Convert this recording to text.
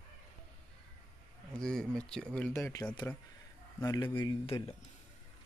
അത് വലുതായിട്ടില്ല, അത്ര നല്ല വലുതല്ല.